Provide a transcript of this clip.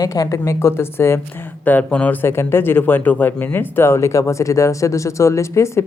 Hand tag make করতেছে তার 15 সেকেন্ডে 0.25 মিনিটস। তাহলে ক্যাপাসিটি দেওয়া হচ্ছে 240 পিস।